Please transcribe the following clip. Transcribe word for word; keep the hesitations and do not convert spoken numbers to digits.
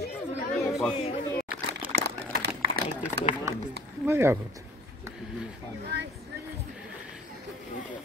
Ну я тут.